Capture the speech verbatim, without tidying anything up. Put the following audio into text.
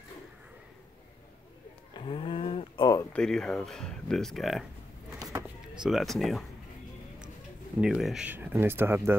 Uh, oh, they do have this guy. So that's new. Newish. And they still have the